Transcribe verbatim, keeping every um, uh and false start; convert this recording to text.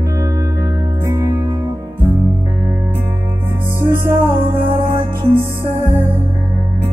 This is all that I can say.